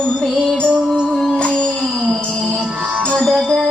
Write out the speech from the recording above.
വീടും നീ. മദഗ.